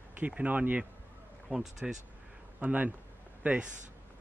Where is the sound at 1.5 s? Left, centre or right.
Centre.